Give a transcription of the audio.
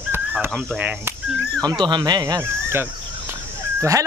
और हम तो हैं, हम तो हम हैं यार क्या। तो हेलो।